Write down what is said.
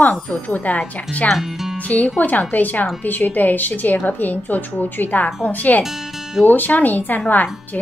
望佐助的奖项，其获奖对象必须对世界和平做出巨大贡献，如消弭战乱、减。